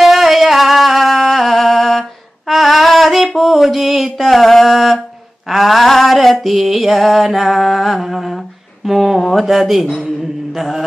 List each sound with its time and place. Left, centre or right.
0.0 s music: centre
3.3 s mantra: centre
5.5 s a sound: centre
7.5 s humming: centre
9.2 s speech: centre
10.5 s chant: centre